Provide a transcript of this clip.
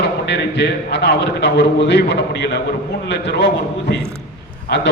முன்னேறிச்சு. ஆனா அவருக்கு நான் ஒரு உதவி பண்ண முடியல. ஒரு 3 லட்ச ரூபா ஒரு ஊசி, அந்த